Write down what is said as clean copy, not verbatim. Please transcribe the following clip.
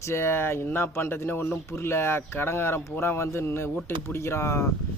சே, என்ன பண்ணுறதுன்னே ஒன்றும் புரியல. கடங்காரன் பூரா வந்து வீட்டை பிடிக்கிறான்.